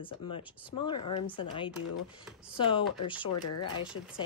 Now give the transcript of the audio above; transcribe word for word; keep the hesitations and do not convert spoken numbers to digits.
Much smaller arms than I do, so, or shorter, I should say.